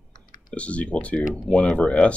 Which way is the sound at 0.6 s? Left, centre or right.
Left.